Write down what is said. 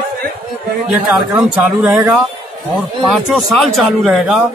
ये कार्यक्रम चालू रहेगा और पांचों साल चालू रहेगा।